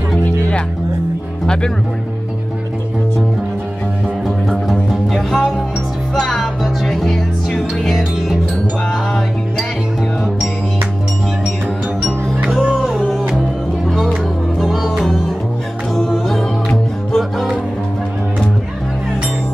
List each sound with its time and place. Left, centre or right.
1.4 s speech: centre
4.5 s music: centre
14.6 s music: centre
17.1 s music: centre